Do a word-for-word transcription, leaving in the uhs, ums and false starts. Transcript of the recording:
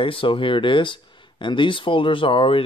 Okay, so here it is. And these folders are already